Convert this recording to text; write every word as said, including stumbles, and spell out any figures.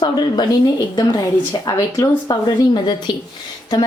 Powder બનીને એકદમ ready છે. આ વેટ લોસ પાવડરની મદદથી તમારે.